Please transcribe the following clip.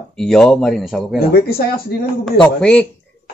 Iya, mari sapa kowe lah. Kowe ki saya asline niku priye? Taufik.